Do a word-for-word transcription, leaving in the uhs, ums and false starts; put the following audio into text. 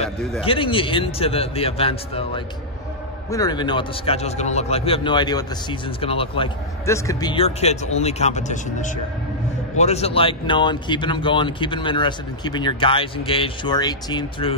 Do that. Getting you into the, the events, though, like, we don't even know what the schedule is gonna look like. We have no idea what the season's gonna look like. This could be your kid's only competition this year. What is it like knowing, keeping them going, keeping them interested, and keeping your guys engaged who are eighteen through